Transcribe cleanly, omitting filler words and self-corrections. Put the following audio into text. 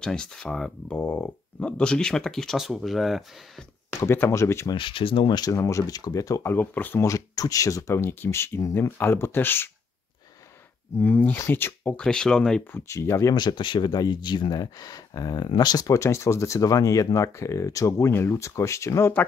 Społeczeństwa, bo no, dożyliśmy takich czasów, że kobieta może być mężczyzną, mężczyzna może być kobietą, albo po prostu może czuć się zupełnie kimś innym, albo też nie mieć określonej płci. Ja wiem, że to się wydaje dziwne. Nasze społeczeństwo zdecydowanie jednak, czy ogólnie ludzkość, no tak.